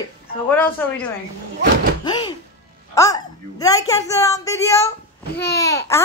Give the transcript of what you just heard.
So what else are we doing? Did I catch that on video?